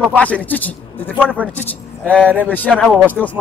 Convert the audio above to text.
Papa ahyɛ ne kyikyi, tetefoɔ no frɛ no kyikyi. Na mehyia no ɛwɔ wɔ still.